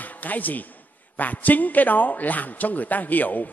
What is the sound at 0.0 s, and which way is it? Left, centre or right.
A man's voice, left.